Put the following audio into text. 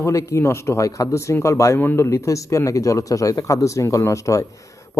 হলে কি নষ্ট হয়? খাদ্য শৃঙ্খল, বায়ুমণ্ডল, লিথোস্ফিয়ার নাকি জলোচ্ছ্বাস হয়? তো খাদ্য শৃঙ্খল নষ্ট হয়।